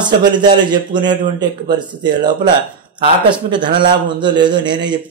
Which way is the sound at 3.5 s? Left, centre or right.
Centre.